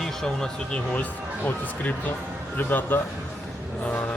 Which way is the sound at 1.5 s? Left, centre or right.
Left.